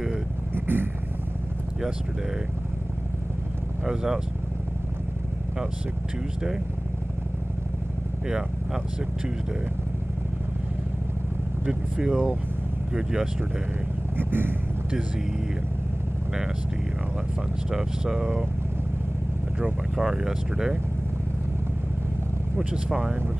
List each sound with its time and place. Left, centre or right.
0.6 s vehicle: right
3.8 s speech: centre
8.3 s speech: centre
11.6 s speech: centre
14.1 s speech: right
17.6 s speech: centre
20.0 s speech: centre
22.6 s speech: centre